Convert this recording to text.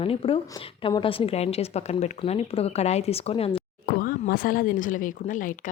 ఇప్పుడు టమోటాస్ని గ్రైండ్ చేసి పక్కన పెట్టుకున్నాను. ఇప్పుడు ఒక కడాయి తీసుకొని అందులో ఎక్కువ మసాలా దినుసులు వేయకుండా లైట్గా.